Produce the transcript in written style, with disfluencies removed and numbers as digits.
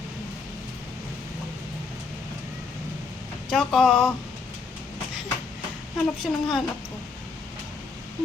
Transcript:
Choco! Hanap siya ng hanap ko.